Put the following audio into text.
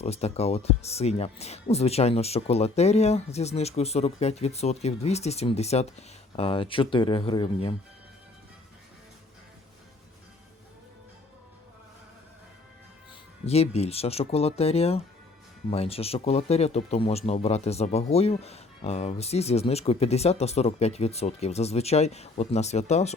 Ось така от синя. Ну, звичайно, шоколатерія зі знижкою 45%, 274 гривні. Є більша шоколатерія, менша шоколатерія, тобто можна обрати за вагою, всі зі знижкою 50 та 45%. Зазвичай от на свята.